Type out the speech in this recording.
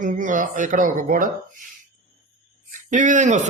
ఇక్కడ ఒక గోడ ఈ విధంగా వస్తుంది.